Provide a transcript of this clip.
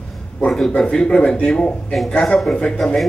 Porque el perfil preventivo encaja perfectamente.